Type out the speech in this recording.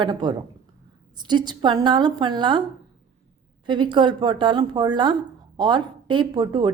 பண்ண போகிறோம். ஸ்டிச் பண்ணாலும் பண்ணலாம், ஃபெவிகால் போட்டாலும் போடலாம், ஆர் டேப் போட்டு.